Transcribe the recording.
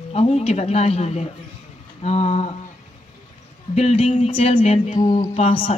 Ahung kivetna hile, building chairman pu Pa Sat.